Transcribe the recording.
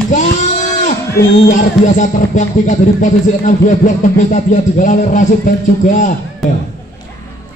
Luar biasa terbang Dika dari posisi 6-2 blok tembus tadi yang digalang oleh Rasid dan juga.